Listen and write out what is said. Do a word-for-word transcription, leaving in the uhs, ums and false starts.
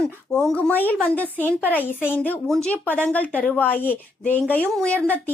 ஓங்குமயில் வந்து சேண்பெற இசைந்து ஊன்றிய பதங்கள் தருவாயே. வேங்கையும் உயர்ந்த.